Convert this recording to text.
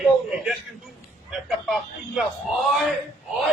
এটা কিন্তু একটা পাপ পুণ্য আছে।